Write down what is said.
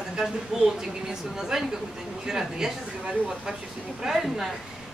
Каждый болтик имеет свое название какое-то невероятное. Я сейчас говорю вот вообще все неправильно.